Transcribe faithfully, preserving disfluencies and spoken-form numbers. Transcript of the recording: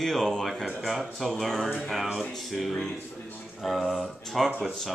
Feel like I've got to learn how to uh, talk with